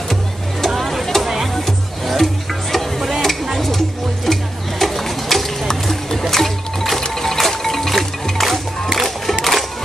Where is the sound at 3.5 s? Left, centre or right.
Centre.